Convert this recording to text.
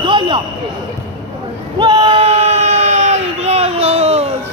גויה! וואי, בראבו!